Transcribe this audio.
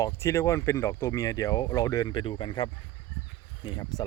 อกที่เรียกว่ามันเป็นดอกตัวเมียเดี๋ยวเราเดินไปดูกันครับ นี่ครับส